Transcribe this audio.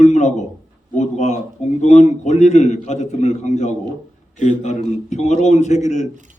불문하고 모두가 동등한 권리를 가졌음을 강조하고 그에 따른 평화로운 세계를